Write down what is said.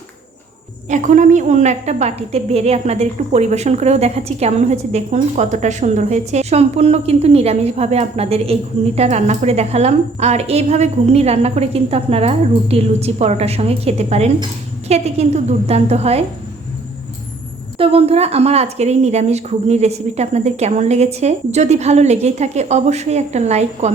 এখন আমি অন্য একটা বাটিতে বেড়ে আপনাদের একটু পরিবেশন করেও দেখাচ্ছি কেমন হয়েছে। দেখুন কতটা সুন্দর হয়েছে। সম্পূর্ণ কিন্তু নিরামিষভাবে আপনাদের এই ঘুগনিটা রান্না করে দেখালাম। আর এইভাবে ঘুগনি রান্না করে কিন্তু আপনারা রুটি, লুচি, পরোটার সঙ্গে খেতে পারেন, খেতে কিন্তু দুর্দান্ত হয়। তো বন্ধুরা, আমার আজকের এই নিরামিষ ঘুগনির রেসিপিটা আপনাদের কেমন লেগেছে? যদি ভালো লেগেই থাকে অবশ্যই একটা লাইক,